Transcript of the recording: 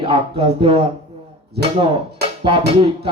আকাশ দেওয়ান যেন পাবলিক।